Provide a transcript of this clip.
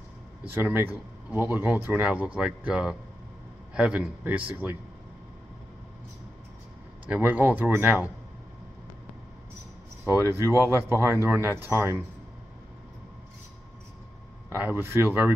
It's going to make what we're going through now look like heaven, basically. And we're going through it now. But if you are left behind during that time, I would feel very